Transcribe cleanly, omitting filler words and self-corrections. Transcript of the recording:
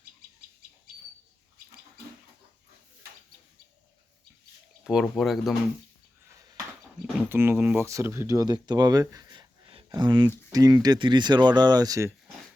পরপর একদম নতুন নতুন বক্সের ভিডিও দেখতে পাবে। এখন 3টে 30-এর অর্ডার আছে।